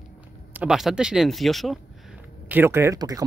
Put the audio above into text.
Bastante silencioso, quiero creer, porque como